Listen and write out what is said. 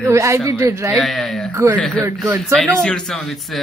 We did, right? Yeah. Good. So I received some. It's